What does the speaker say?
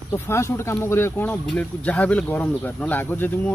ତ ଫାର୍ଷ୍ଟ ଗୋଟେ କାମ କରିବା କ'ଣ, ବୁଲେଟକୁ ଯାହା ବି ହେଲେ ଗରମ ଦରକାର, ନହେଲେ ଆଗ ଯଦି ମୁଁ।